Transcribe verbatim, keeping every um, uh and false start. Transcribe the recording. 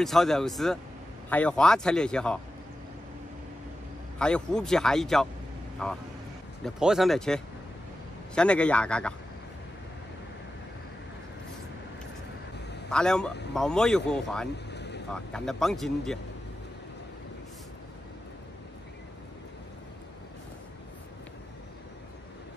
炒肉丝，还有花菜那些哈，还有虎皮海椒啊，那坡上来去，先那个牙嘎嘎，打了毛毛一盒饭啊，干得帮紧的。